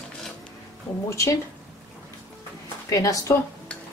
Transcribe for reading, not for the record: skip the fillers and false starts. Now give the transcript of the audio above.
Umućen, penasto.